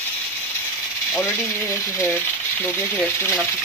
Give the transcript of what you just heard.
Already ये जो है लोबिया की रेसिपी मैंने आपसे।